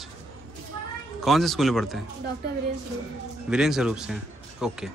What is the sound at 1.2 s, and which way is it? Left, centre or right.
Speech, centre.